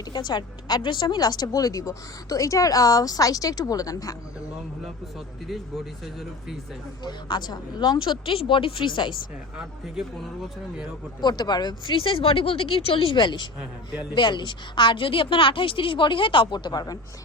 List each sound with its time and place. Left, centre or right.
0.1 s a woman's voice: left
5.5 s speech: centre
7.0 s speech: left
9.6 s speech: centre
11.2 s a woman's voice: left